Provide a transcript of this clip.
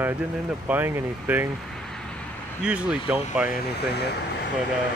I didn't end up buying anything. Usually don't buy anything, but